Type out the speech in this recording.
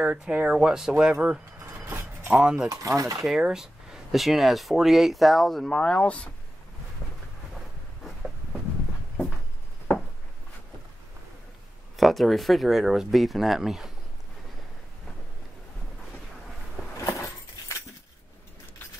Tear whatsoever on the chairs. This unit has 48,000 miles. Thought the refrigerator was beeping at me.